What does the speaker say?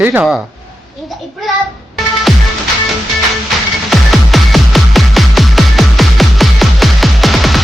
చేసినావా? ఇంకా ఇప్పుడు కాదు.